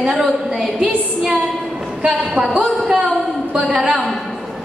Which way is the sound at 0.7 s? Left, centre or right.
Centre.